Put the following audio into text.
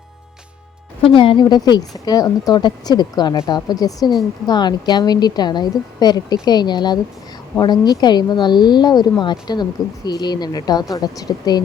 അപ്പോൾ ഞാനിവിടെ ഫേസൊക്കെ ഒന്ന് തുടച്ചെടുക്കുകയാണ് കേട്ടോ. അപ്പോൾ ജസ്റ്റ് നിങ്ങൾക്ക് കാണിക്കാൻ വേണ്ടിയിട്ടാണ്. ഇത് പുരട്ടിക്കഴിഞ്ഞാൽ അത് ഉണങ്ങിക്കഴിയുമ്പോൾ നല്ല ഒരു മാറ്റം നമുക്ക് ഫീൽ ചെയ്യുന്നുണ്ട് കേട്ടോ. അത് തുടച്ചെടുത്ത്.